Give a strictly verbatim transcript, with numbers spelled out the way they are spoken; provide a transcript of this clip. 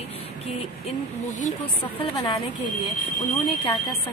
कि इन मुहिम को सफल बनाने के लिए उन्होंने क्या क्या।